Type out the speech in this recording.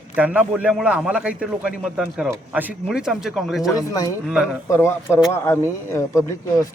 त्यांना बोलल्यामुळं आम्हाला काहीतरी लोकांनी मतदान करावं अशी मुळीच आमचे काँग्रेसच्या मुळीच नाही, पण परवा परवा आम्ही पब्लिक.